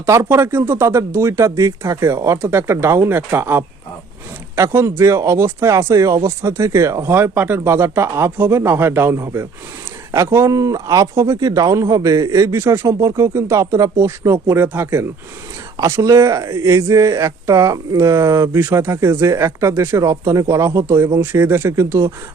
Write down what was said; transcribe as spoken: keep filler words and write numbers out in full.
তারপরে কিন্তু তাদের দুইটা দিক থাকে, অর্থাৎ একটা ডাউন একটা আপ। এখন যে অবস্থায় আছে এই অবস্থা থেকে হয় পাটের বাজারটা আপ হবে, না হয় ডাউন হবে। এখন আপ হবে কি ডাউন হবে এই বিষয় সম্পর্কেও কিন্তু আপনারা প্রশ্ন করে থাকেন। আসলে এই যে একটা বিষয় থাকে যে একটা দেশে রপ্তানি করা হতো এবং সেই দেশে কিন্তু